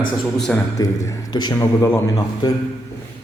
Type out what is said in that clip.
Əsas odur sənədli evdir. Döşəmə burada laminatdır.